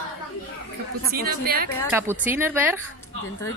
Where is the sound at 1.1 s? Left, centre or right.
Right.